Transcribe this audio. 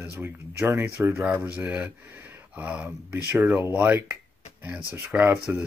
As we journey through driver's ed, be sure to like and subscribe to the